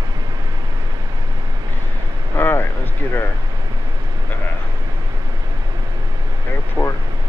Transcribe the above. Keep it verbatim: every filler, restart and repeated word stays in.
Alright, let's get our uh, airport.